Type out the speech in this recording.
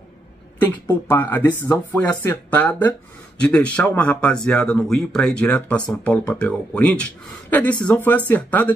Tem que poupar. A decisão foi acertada de deixar uma rapaziada no Rio para ir direto para São Paulo para pegar o Corinthians. E a decisão foi acertada.